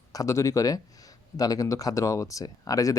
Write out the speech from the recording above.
খাদ্য তৈরি করে, তাহলে কিন্তু খাদ্যের অভাব হচ্ছে। আর এই যে।